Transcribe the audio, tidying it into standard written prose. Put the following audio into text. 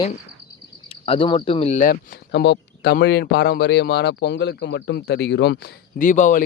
அது மட்டும் இல்லை, நம்ம தமிழின் பாரம்பரியமான பொங்கலுக்கு மட்டும் தருகிறோம். தீபாவளி.